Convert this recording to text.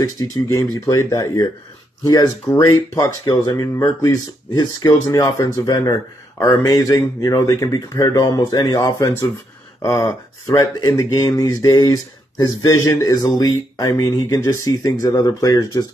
62 games he played that year. He has great puck skills. I mean, Merkley's his skills in the offensive end are amazing. You know, they can be compared to almost any offensive threat in the game these days. His vision is elite. I mean, he can just see things that other players just